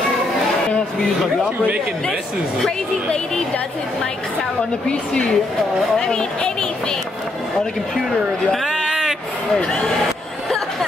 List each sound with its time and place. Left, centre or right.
4.8 s speech: centre
8.6 s a sound: centre
9.6 s speech: centre